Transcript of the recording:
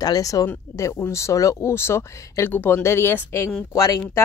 Son de un solo uso. El cupón de 10 en 40.